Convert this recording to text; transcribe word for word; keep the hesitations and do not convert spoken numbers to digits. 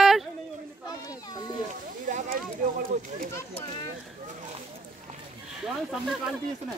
सब निकाल दिए इसने।